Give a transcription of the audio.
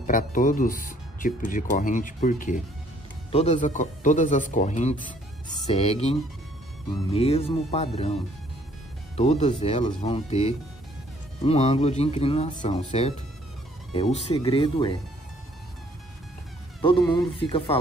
Para todos os tipos de corrente, porque todas as correntes seguem o mesmo padrão. Todas elas vão ter um ângulo de inclinação, certo? O segredo é, todo mundo fica falando.